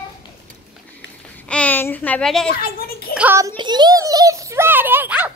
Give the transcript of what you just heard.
And my brother is completely sweating.